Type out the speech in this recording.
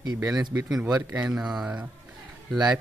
Balance between work and life.